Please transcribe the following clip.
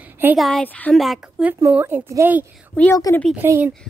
Hey guys, I'm back with more, and today we are going to be playing